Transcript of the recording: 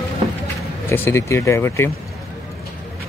कैसे दिखती है ड्राइवर ट्रिम।